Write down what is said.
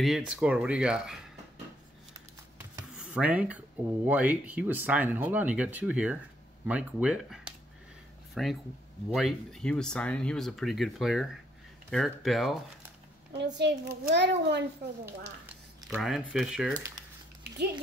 88 score. What do you got? Frank White. He was signing. Hold on. You got two here. Mike Witt. Frank White. He was signing. He was a pretty good player. Eric Bell. We'll save a little one for the last. Brian Fisher.